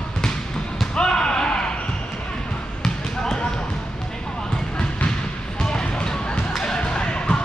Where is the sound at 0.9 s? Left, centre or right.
Left.